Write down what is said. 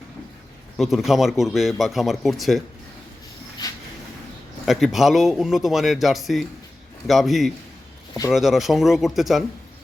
নতুন খামার করবে বা খামার করছে, একটি ভালো উন্নত মানের জার্সি গাভী আপনারা যারা সংগ্রহ করতে চান,